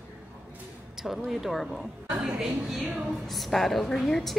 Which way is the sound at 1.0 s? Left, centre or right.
Centre.